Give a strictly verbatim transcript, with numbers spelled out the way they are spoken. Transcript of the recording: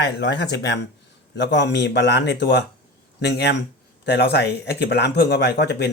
ร้อยห้าสิบ แอมป์แล้วก็มี balance ในตัว หนึ่ง แอมป์แต่เราใส่ Active Balance เพิ่มเข้าไปก็จะเป็น